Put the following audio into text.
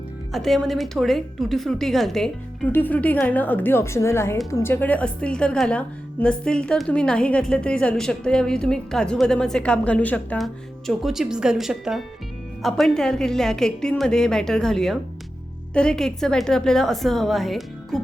आता यामध्ये मी थोडे टुटी फ्रुटी घालते. टुटी फ्रुटी घालणं अगदी ऑप्शनल आहे. तुमच्याकडे असतील तर घाला, नसतील तर तुम्ही नाही घातले तरी चालू शकतं. यावेळी तुम्ही काजू बदामाचे काप घालू शकता, चोको चिप्स घालू शकता. आपण तयार केलेल्या केक टीनमध्ये हे बॅटर घालूया. तर हे केकचं बॅटर आपल्याला असं हवं आहे. खूप.